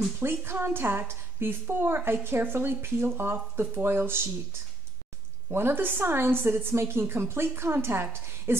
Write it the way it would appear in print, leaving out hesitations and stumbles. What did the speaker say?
Complete contact before I carefully peel off the foil sheet. One of the signs that it's making complete contact is